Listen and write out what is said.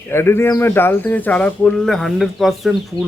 অ্যাডেনিয়ামের ডাল থেকে চারা করলে 100% ফুল।